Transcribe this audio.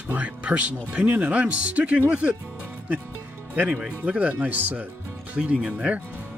My personal opinion, and I'm sticking with it. Anyway, look at that nice pleating in there.